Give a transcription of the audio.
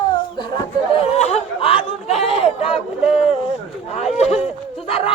घरात आणून काय टाकलं आय तुझा.